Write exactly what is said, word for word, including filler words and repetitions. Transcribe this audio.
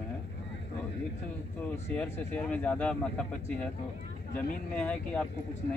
है तो एक तो, तो शेयर से शेयर में ज़्यादा माथापच्ची है, तो ज़मीन में है कि आपको कुछ नहीं।